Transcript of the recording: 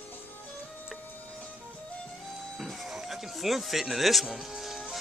I can form fit into this one.